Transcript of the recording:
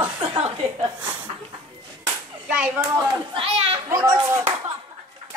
ចៃមើល ស្អីអា មក។